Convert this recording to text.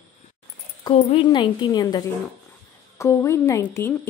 COVID-19 ಎಂದರೇನು? COVID-19.